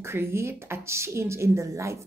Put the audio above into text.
Create a change in the life.